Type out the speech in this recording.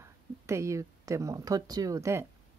って言っても途中で。